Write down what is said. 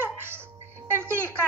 En fika.